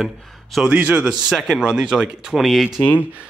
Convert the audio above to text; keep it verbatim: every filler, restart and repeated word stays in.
So these are the second run. These are like twenty eighteen.